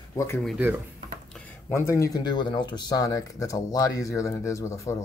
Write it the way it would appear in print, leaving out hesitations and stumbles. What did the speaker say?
What can we do? One thing you can do with an ultrasonic that's a lot easier than it is with a photo.